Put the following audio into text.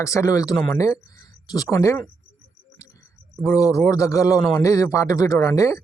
Back సైడ్లో వెళ్తున్నామండి. చూసుకోండి, ఇప్పుడు రోడ్ దగ్గరలో ఉన్నామండి. ఇది 40 ఫీట్ రోడ్ అండి.